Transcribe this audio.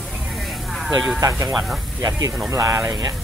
เผื่ออยู่ต่างจังหวัดเนาะอยากกินขนมลาอะไรอย่างเงี้ย